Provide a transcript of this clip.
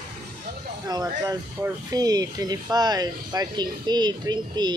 Our transport fee 25, parking fee 20.